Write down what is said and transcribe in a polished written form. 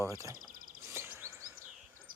Ставити.